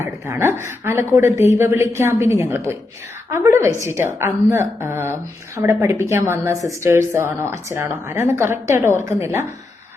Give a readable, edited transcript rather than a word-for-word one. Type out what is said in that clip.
അടുത്താണ്. ആലക്കോട് ദൈവവിളി ക്യാമ്പിന് ഞങ്ങൾ പോയി. അവിടെ വെച്ചിട്ട് അന്ന് അവിടെ പഠിപ്പിക്കാൻ വന്ന സിസ്റ്റേഴ്സ് ആണോ അച്ഛനാണോ ആരാന്ന് കറക്റ്റായിട്ട് ഓർക്കുന്നില്ല.